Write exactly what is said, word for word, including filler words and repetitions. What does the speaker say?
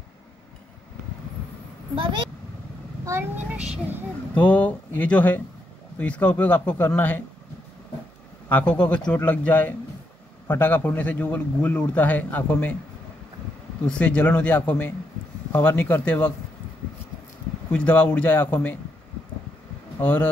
बाबे और मेरा शहद। तो ये जो है तो इसका उपयोग आपको करना है। आँखों को अगर चोट लग जाए, फटाका फोड़ने से जो गुल उड़ता है आँखों में, तो उससे जलन होती है आँखों में, फवारनी करते वक्त कुछ दवा उड़ जाए आँखों में और।